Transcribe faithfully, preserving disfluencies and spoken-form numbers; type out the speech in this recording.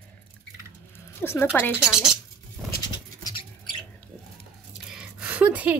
उसमें परेशान है। वो देख।